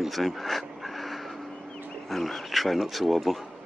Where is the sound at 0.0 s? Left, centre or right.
Centre.